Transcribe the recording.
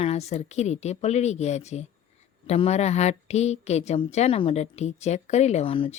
સરખી રીતે પલળી ગયા છે. તમારા હાથથી કે ચમચાના મદદથી ચેક કરી લેવાનું છે.